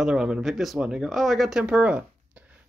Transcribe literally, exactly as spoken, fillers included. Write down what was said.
Other one. I'm gonna pick this one. I go, oh, I got tempura.